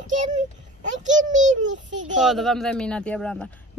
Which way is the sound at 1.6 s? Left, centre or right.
Right.